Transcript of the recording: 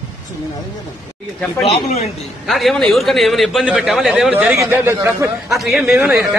So నేను అడిగేదంటే చెప్పండి. Problem ఏంటి? కాదు, ఏమైనా ఎవరికైనా ఏమైనా ఇబ్బంది పెట్టామా లేదా ఏమైనా జరిగిందా లేదా? అసలు ఏం మేమేమైనా?